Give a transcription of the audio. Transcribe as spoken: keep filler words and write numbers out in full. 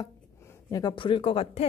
얘가 불일 것 같아.